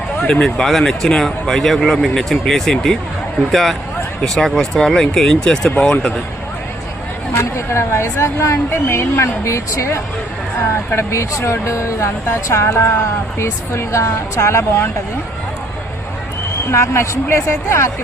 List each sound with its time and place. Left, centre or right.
0.2 s speech: centre
7.5 s speech: left
8.7 s speech: left
16.7 s speech: left